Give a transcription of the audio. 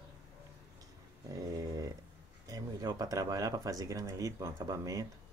É melhor para trabalhar, para fazer granilite, bom acabamento.